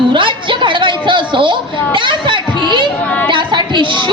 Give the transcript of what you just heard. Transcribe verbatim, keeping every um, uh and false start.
सुराज्य घडवायचं असो, त्यासाठी त्यासाठी.